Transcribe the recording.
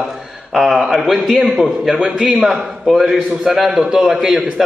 al buen tiempo y al buen clima, poder ir subsanando todo aquello que está.